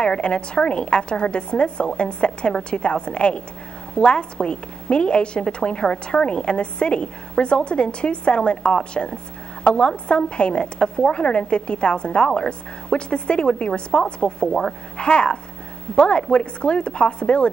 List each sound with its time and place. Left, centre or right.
0.0 s a woman's voice: left
8.9 s a woman's voice: left